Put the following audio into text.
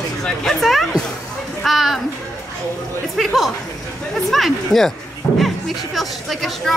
What's up? It's pretty cool. It's fun. Yeah. Yeah, makes you feel like a strong.